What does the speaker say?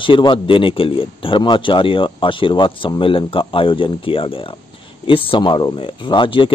आशीर्वाद देने के लिए धर्माचार्य आशीर्वाद सम्मेलन का आयोजन किया गया। इस समारोह में राज्य के